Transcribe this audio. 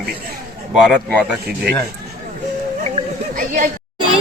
భారత్ మాతాకి జై.